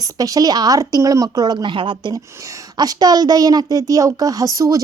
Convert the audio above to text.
Especially 6 ತಿಂಗಳ ಮಕ್ಳೊಳಗೆ ನಾ ಹೇಳತ್ತೇನೆ. ಅಷ್ಟೇ ಅಲ್ದೆ ಏನಾಗ್ತೈತಿ, ಅವಕ್ಕೆ ಹಸಿವು.